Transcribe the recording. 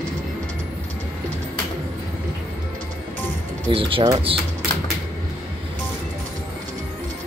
Here's a chance.